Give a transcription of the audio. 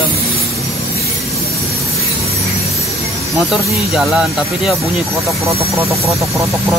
Motor sih jalan, tapi dia bunyi krotok krotok krotok krotok krotok.